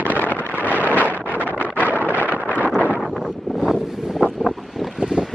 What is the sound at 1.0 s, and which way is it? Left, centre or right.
Wind noise, left.